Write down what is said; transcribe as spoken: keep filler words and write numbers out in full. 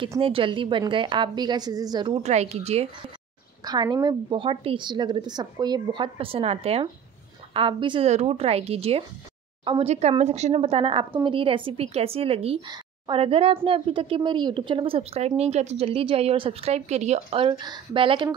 कितने जल्दी बन गए। आप भी गाइस इसे ज़रूर ट्राई कीजिए, खाने में बहुत टेस्टी लग रहे थे, सबको ये बहुत पसंद आते हैं। आप भी इसे ज़रूर ट्राई कीजिए और मुझे कमेंट सेक्शन में बताना आपको मेरी रेसिपी कैसी लगी। और अगर आपने अभी तक के मेरे यूट्यूब चैनल को सब्सक्राइब नहीं किया तो जल्दी जाइए और सब्सक्राइब करिए और बेल आइकन।